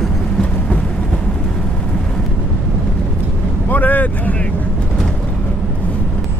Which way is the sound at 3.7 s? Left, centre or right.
Left.